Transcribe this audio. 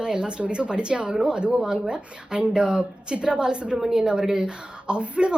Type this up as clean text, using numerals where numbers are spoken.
எல்லா ஸ்டோரிஸும் படிச்சே ஆகணும், அதுவும் வாங்குவேன். அண்ட் சித்ரா பாலசுப்ரமணியன் அவர்கள் அவ்வளவு.